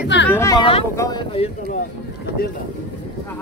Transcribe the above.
¿Quieren bajar el bocado? Ahí está la tienda.